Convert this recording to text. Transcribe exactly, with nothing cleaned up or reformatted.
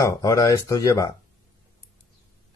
Ahora esto lleva.